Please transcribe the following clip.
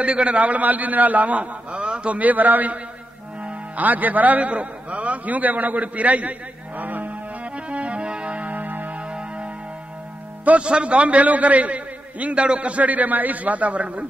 रावल माल जी लावा तो मैं भरावी हाँ के भरावी करो क्यों के बना कोई पिराई तो सब गांव भेलो करे हिंग दाड़ो कसड़ी रे में इस वातावरण को।